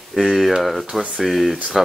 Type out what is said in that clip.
Et toi, tu travailles.